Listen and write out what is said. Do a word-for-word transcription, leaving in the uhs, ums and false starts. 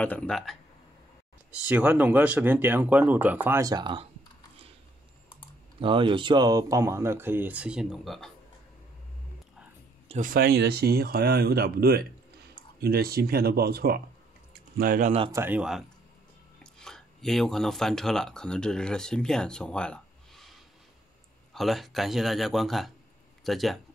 等待。喜欢董哥视频，点关注、转发一下啊。然后有需要帮忙的可以私信董哥。这翻译的信息好像有点不对，因为这芯片都报错，那让它翻译完，也有可能翻车了，可能这只是芯片损坏了。好嘞，感谢大家观看，再见。